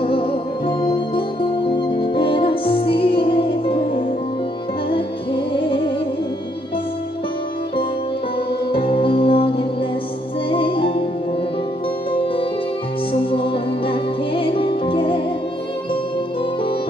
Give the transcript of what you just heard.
And I seal it with a kiss. A long and lasting love, someone I can get.